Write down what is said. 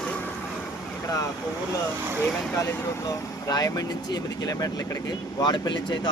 ఇక్కడ కొవ్వూరులో ఏవెన్ కాలేజ్ రోడ్లో రాజమండ్రి నుంచి 8 కిలోమీటర్లు ఇక్కడికి, వాడపల్లి నుంచి అయితే.